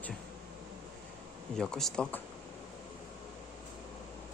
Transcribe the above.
Якось так.